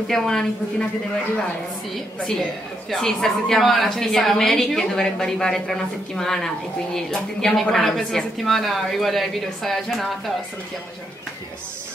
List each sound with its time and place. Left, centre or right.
0.1 s speech: centre
2.9 s a woman's voice: centre